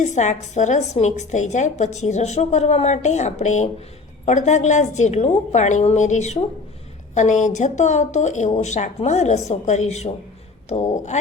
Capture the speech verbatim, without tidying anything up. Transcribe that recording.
શાક સરસ મિક્સ થઈ જાય પછી રસો કરવા માટે આપણે અડધા ગ્લાસ જેટલું પાણી ઉમેરીશું અને જતો આવતો એવો શાકમાં રસો કરીશું. તો આ.